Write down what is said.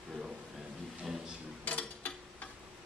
Drill and its repair.